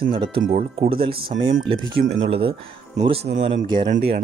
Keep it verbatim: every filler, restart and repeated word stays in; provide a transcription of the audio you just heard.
നടത്തുമ്പോൾ കൂടുതൽ സമയം ലഭിക്കും എന്നുള്ളത് നൂറ് ശതമാനം ഗ്യാരണ്ടിയാണ്.